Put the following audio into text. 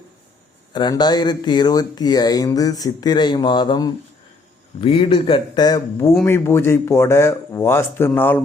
2025 சித்திரை மாதம் வீடு கட்ட பூமி பூஜை போட வாஸ்து நாள்.